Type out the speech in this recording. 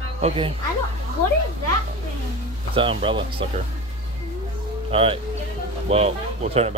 Okay. I don't. What is that thing? It's an umbrella, sucker. All right. Well, we'll turn it back.